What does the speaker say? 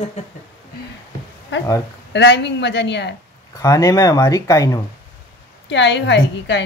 और राइमिंग मजा नहीं आया। खाने में हमारी काइनो। क्या ही खाएगी काइनो।